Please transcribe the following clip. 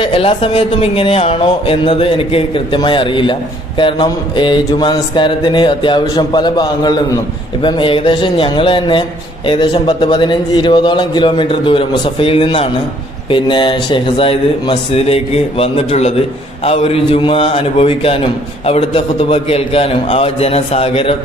എല്ലാ സമയത്തും ഇങ്ങനെയാണോ എന്നത് എനിക്ക് കൃത്യമായി അറിയില്ല. കാരണം ജുമാ നിസ്കാരത്തിന് അത്യാവശ്യം പല ഭാഗങ്ങളിൽ നിന്നും ഇപ്പം ഏകദേശം ഞങ്ങൾ തന്നെ ഏകദേശം 10, 15, 20ഓളം കിലോമീറ്റർ ദൂരം മുസഫയിൽ നിന്നാണ് പിന്നെ ഷെയ്ഖ് സായിദ് മസ്ജിദിലേക്ക് വന്നിട്ടുള്ളത്. ആ ഒരു ജുമാ അനുഭവിക്കാനും അവിടുത്തെ ഖുതുബ കേൾക്കാനും ആ ജനസാഗര.